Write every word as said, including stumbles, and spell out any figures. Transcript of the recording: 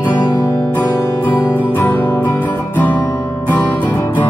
(no speech)